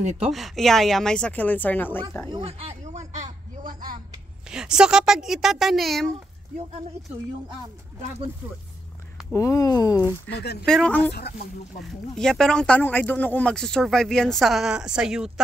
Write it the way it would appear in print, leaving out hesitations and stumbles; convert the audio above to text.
Nito? Yeah, my succulents are not like that. You want, you want, you want. So kapag itatanim, Yung ano ito, yung dragon fruit. Ooh. Maganda. Pero ang Masarap magbunga. Yeah, pero ang tanong, I don't know kung magsusurvive yan sa Utah.